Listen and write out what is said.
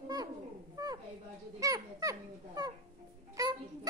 कई बार जो देखते हैं अच्छा नहीं होता।